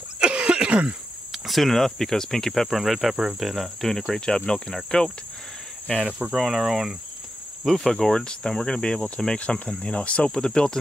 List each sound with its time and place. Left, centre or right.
0.2 s cough: centre
1.3 s speech: centre
6.0 s speech: centre
8.1 s speech: centre